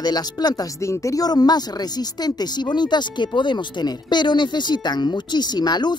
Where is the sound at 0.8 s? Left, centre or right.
Left.